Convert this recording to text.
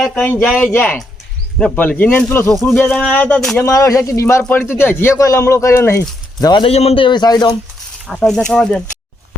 કઈ જાય જાય ને ભલજીને ને પેલો છોકરું બે જણા આવ્યા હતા, તો એ મારો છે કે બીમાર પડી તો તે હજી કોઈ લમડો કર્યો નહીં. જવા દઈએ મને તો એવી સાઈડ આમ આ સાઈડ કરવા દે.